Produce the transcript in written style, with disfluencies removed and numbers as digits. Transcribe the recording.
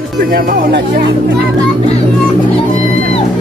Gusto niya mauna siya.